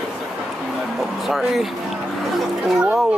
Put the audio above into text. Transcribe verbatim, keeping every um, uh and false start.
Oh, sorry. Whoa.